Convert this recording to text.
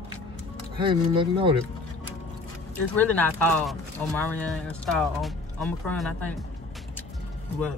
I ain't even much know that. It's really not called Omarion. It's called Omicron, I think. But